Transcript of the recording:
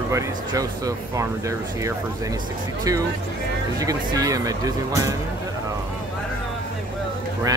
Everybody, it's Joseph Farmer Dervish here for Zenny 62. As you can see, I'm at Disneyland. Grand